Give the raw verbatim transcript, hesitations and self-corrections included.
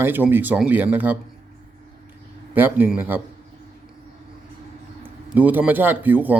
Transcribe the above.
ให้ชมอีกสองเหรียญนะครับ แป๊บหนึ่งนะครับ ดูธรรมชาติผิวของ